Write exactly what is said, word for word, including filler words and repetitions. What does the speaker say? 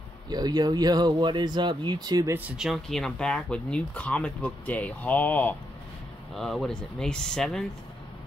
Yo, yo, yo, what is up, YouTube? It's the Junkie, and I'm back with new comic book day haul. Uh, what is it, May seventh?